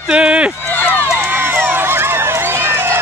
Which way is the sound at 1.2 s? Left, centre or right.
Right.